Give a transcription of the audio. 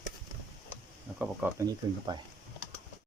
แล้วก็ประกอบตัวนี้คืนเข้าไป